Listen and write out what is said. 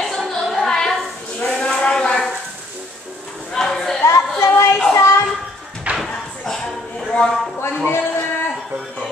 A little bit higher. Straighten that right leg. That's the way, Sam. 1-0 there.